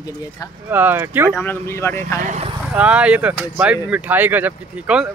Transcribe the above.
के लिए था। क्यों? हम लोग मिल बांट के खाए हैं। हाँ ये तो भाई मिठाई गजब की थी। कौन?